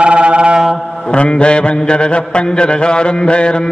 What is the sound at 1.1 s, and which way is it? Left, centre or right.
Mantra, left.